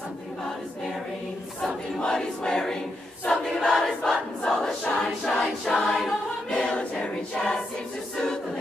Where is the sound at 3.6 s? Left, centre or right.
Centre.